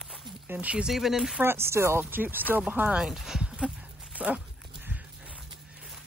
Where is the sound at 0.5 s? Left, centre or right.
Right.